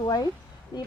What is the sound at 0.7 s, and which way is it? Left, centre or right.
Speech, left.